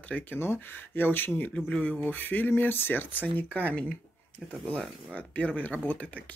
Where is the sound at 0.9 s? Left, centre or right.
Left.